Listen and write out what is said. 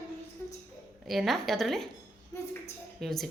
ಏನಾ? ಯಾವುದ್ರಲ್ಲಿ? ಮ್ಯೂಸಿಕ್.